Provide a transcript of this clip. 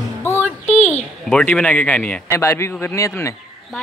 बोटी। बोटी बना के खानी है। बारबेक्यू करनी है तुमने?